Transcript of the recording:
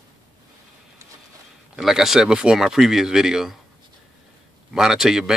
And like I said before in my previous video, monitor your